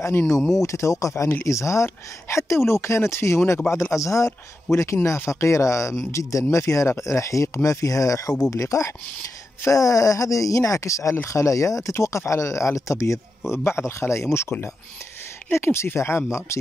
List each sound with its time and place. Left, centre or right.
0.6 s speech: left
3.9 s speech: left
13.5 s speech: left
15.5 s speech: left